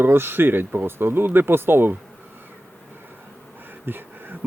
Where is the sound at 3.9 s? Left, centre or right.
Right.